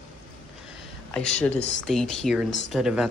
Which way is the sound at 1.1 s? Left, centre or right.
Centre.